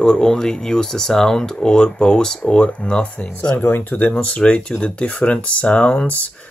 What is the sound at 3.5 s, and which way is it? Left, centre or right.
Speech, left.